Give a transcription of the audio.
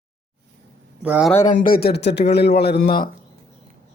വേറെ രണ്ട് ചെടിച്ചട്ടികളിൽ വളരുന്ന.